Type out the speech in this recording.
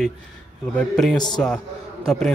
Ela vai prensar, tá prensando.